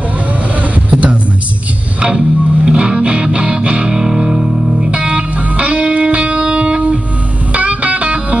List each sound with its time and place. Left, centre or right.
0.8 s music: right
2.0 s music: right
5.0 s music: right